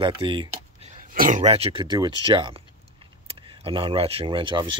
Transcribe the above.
That the ratchet could do its job. A non-ratcheting wrench obviously